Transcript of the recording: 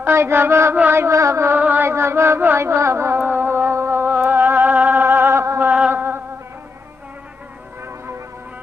Ay da baba, ay baba, ay da baba, ay baba.